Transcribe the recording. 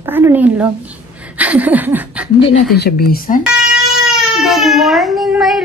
Paano na yun, Lomi? Hindi natin siya bihisan. Good morning, my